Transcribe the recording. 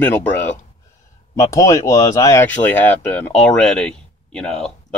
Middlebro. My point was I actually have been already, you know, the